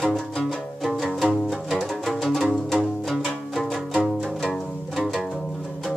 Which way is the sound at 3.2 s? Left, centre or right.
Centre.